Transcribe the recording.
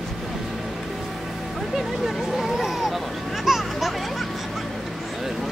Oye, no llores. Vamos. A ver.